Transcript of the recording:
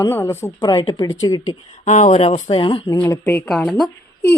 നല്ല സൂപ്പറായിട്ട് പിടിച്ചു കിട്ടി. ആ ഒരവസ്ഥയാണ് നിങ്ങളിപ്പോൾ ഈ കാണുന്ന ഈ.